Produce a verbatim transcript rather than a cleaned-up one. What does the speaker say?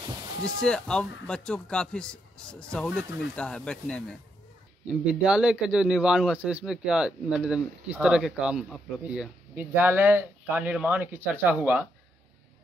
जिससे अब बच्चों को काफ़ी सहूलियत मिलता है बैठने में। विद्यालय का जो निर्माण हुआ सर, इसमें क्या मतलब किस तरह के काम आप लोग किए? विद्यालय का निर्माण की चर्चा हुआ।